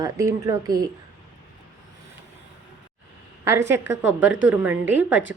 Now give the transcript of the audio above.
దీంట్లోకి అరచెక్క కొబ్బరి తురుమండి, పచ్చి.